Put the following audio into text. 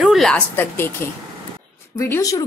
जरूर लास्ट तक देखें। वीडियो शुरू।